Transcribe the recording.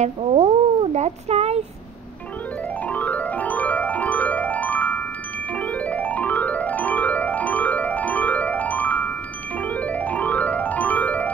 Oh, that's nice.